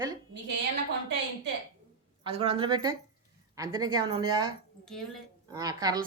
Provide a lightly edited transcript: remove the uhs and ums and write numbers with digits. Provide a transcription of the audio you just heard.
మీకు ఏమన్నా కొంటే ఇంతే. అది కూడా అందులో పెట్టే. అంతే, నీకేమైనా ఉన్నాయా? ఇంకేం లేదు. కర్రలు.